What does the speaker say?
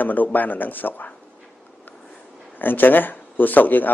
មនុស្សបានអានឹងសុខអញ្ចឹងណា ព្រោះសុខយើង។